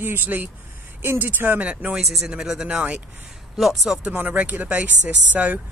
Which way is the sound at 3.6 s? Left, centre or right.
Centre.